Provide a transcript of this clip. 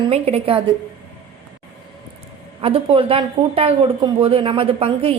நன்மை கிடைக்காது. அதுபோல்தான் கூட்டாக கொடுக்கும்போது நமது பங்கு.